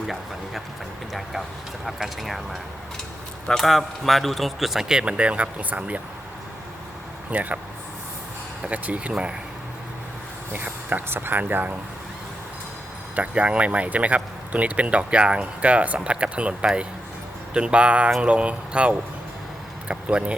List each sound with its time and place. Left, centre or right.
1.1 s a man's voice: centre; by 6.0 s right
7.3 s speech: right
8.6 s speech: right
10.5 s speech: right
13.1 s speech: right